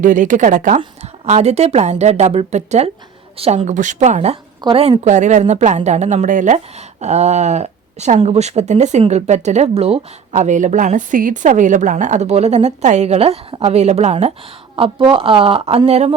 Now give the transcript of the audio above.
വീഡിയോയിലേക്ക് കടക്കാം. ആദ്യത്തെ plant double petal ശംഖുപുഷ്പമാണ്. കുറേ എൻക്വയറി വരുന്ന പ്ലാന്റാണ്. നമ്മുടെ കയ്യിൽ ശംഖുപുഷ്പത്തിന്റെ single petal blue available ആണ്, സീഡ്സ് അവൈലബിൾ ആണ്, അതുപോലെ തന്നെ തൈകൾ അവൈലബിൾ ആണ്. അപ്പോൾ അന്നേരം